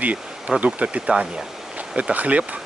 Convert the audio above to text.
Продукта питания. Это хлеб.